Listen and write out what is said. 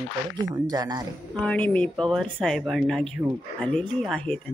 घेऊन जाणार आहे. आणि मी पवार साहेबांना घेऊन आलेली आहे.